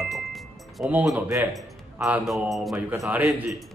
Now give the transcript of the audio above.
と思うので、まあ、浴衣アレンジ。